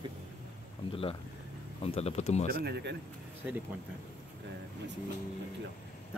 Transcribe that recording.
Alhamdulillah. Alhamdulillah bertemu. Sekarang ngajar kat mana? Saya di Kuantan. Masih Kilau.